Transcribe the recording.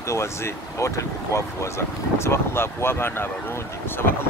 Gawaze awatali kukwafuwaza. Nsaba Allah akuwa abaana abalungi. Nsaba.